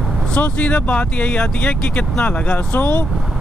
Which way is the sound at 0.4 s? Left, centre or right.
Left.